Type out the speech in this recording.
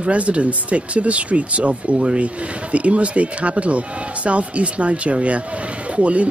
Residents take to the streets of Owerri, the Imo State capital, southeast Nigeria, calling